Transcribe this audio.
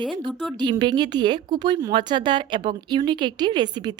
দুটো ডিম ভেঙে দিয়ে খুবই মজাদার এবং ইউনিক একটি রেসিপি।